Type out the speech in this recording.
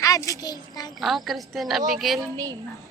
Abigail Taga. Ah, Christine Abigail. Name.